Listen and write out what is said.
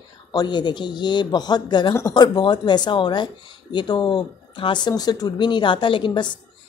और ये देखिए, ये बहुत गर्म और बहुत वैसा हो रहा है, ये तो हाथ से मुझसे टूट भी नहीं रहा था, लेकिन बस।